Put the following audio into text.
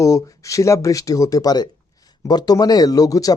ও শিলাবৃষ্টি হতে পারে। বর্তমানে লঘুচাপ।